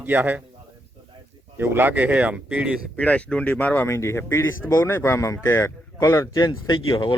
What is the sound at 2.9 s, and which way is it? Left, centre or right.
Speech, centre.